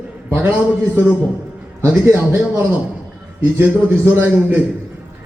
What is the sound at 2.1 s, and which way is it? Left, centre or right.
A man's voice, right.